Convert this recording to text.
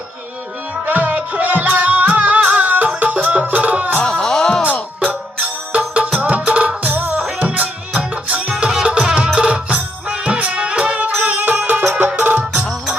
কি দেখিলাম। আহা।